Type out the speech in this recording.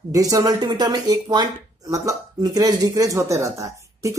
Digital multimeter में एक point मतलब इंक्रीज डिक्रीज होते रहता है, ठीक है।